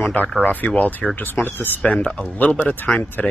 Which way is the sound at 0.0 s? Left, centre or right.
Left.